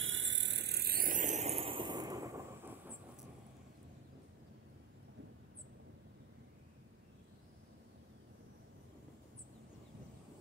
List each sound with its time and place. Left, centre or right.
0.0 s vehicle: right; by 2.9 s centre